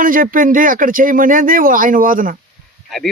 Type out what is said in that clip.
చెప్పింది అక్కడ చేయమనేది ఆయన వాదన. అది.